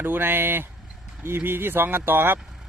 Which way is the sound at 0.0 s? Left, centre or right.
Right.